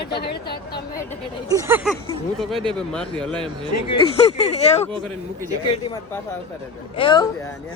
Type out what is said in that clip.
હું તો કહી દે ભાઈ, મારથી હલાય એમ છે. એવું? ઊભો કરીને મૂકી જાય. સિક્યુરિટીમાં જ પાછા આવતા રહેતા. એવું? હા.